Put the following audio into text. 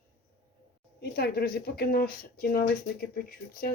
І так, друзі, поки у нас ті налисники печуться,